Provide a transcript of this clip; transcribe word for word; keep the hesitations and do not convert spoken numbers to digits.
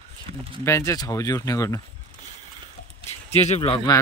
बिहान चाहिँ छ बजी उठ्ने गर्नु। त्यो चाहिँ भ्लगमा।